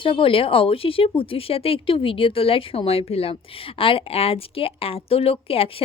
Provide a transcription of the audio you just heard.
বলে অবশেষে পুচুর সাথে একটু ভিডিও তোলার সময় পেলাম। আর আজকে এত লোককে একসাথে।